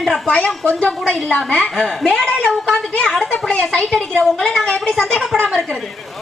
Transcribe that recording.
பயம் கொஞ்சம் கூட இல்லாம மேடையில உட்கார்ந்துட்டு அடுத்த பிள்ளைய சைட் அடிக்கிறவங்களை நாங்க எப்படி சந்தேகப்படாம இருக்கிறது?